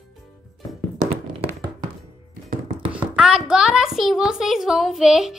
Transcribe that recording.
Agora sim vocês vão ver.